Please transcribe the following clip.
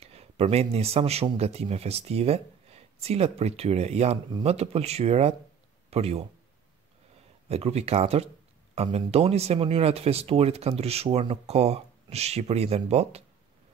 Përmendni sa më shumë gatime festive, cilat prej tyre janë më të pëlqyerat për ju? Dhe grupi i katërt, a mendoni se mënyra e të festuarit ka ndryshuar në kohë në Shqipëri dhe në botë?